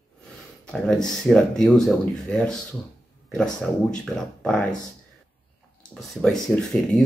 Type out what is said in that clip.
Agradecer a Deus e ao universo pela saúde, pela paz. Você vai ser feliz.